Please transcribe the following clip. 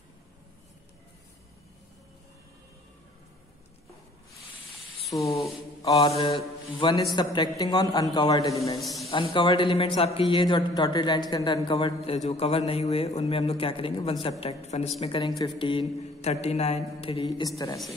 सो और 1 is subtracting on uncovered elements. Uncovered elements आपके ये जो डॉटेड लाइन्स के अंदर अनकवर्ड जो कवर नहीं हुए उनमें हम लोग क्या करेंगे, 1 सब्ट्रैक्ट 1 इसमें करेंगे 15, 39, 3 इस तरह से।